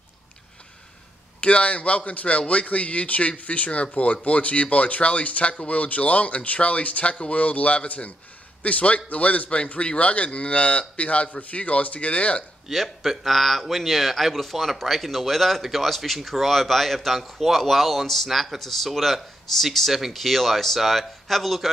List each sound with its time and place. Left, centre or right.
1.4 s a man's voice: left
12.7 s speech: centre